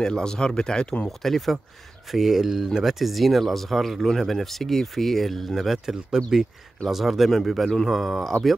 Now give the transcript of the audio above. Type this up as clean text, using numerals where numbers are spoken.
الأزهار بتاعتهم مختلفة. في النبات الزينة الأزهار لونها بنفسجي، في النبات الطبي الأزهار دايما بيبقى لونها أبيض.